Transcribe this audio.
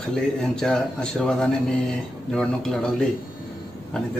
खले यांच्या आशीर्वादाने मी निवडणूक लढवली आणि.